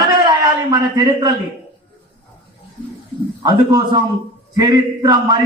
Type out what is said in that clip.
మనమే రాయాలి మన చరిత్రల్ని. అందుకోసం చరిత్ర.